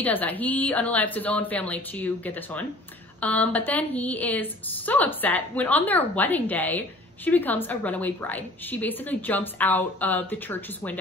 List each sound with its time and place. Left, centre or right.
0.0 s a woman's voice: centre